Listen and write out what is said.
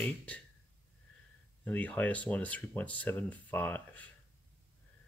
And the highest one is 3.75.